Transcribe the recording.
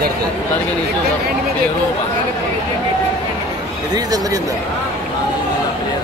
उतर के नीचे उधर प्लेयरों के पास। इधर ही से अंदर ही अंदर।